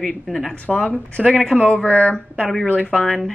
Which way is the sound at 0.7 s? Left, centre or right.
Left.